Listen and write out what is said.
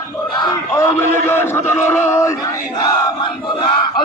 আওয়ামী লীগের সাজানো রায়।